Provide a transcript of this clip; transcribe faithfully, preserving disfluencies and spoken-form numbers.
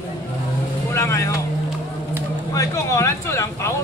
无人爱吼。我来讲哦，咱做人把握。